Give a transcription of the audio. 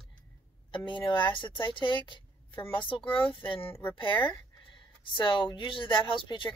amino acids I take for muscle growth and repair. So usually that helps me drink.